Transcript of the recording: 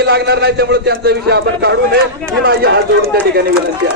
लागणार नाही, त्यामुळे त्यांचा विषय आपण काढू नये, ही माझी हात जोडून त्या ठिकाणी विनंती आहे.